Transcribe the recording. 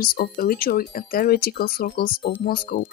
Of the literary and theoretical circles of Moscow.